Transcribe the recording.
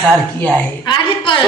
सारखी आहे. आधीच.